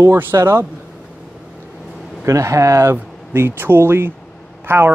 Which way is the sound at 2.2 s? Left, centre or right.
Right.